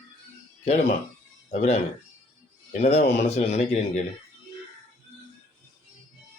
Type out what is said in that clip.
கேளுமா அபிராமி, என்னதான் உன் மனசில் நினைக்கிறேன்னு கேளு.